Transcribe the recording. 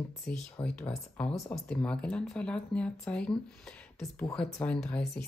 Sich heute was aus dem Magellan Verlag näher zeigen. Das Buch hat 32